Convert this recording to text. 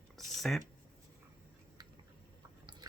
Set.